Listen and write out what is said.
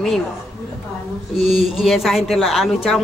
Mío. Y esa gente ha luchado.